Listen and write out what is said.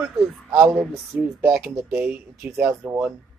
I loved the series back in the day in 2001.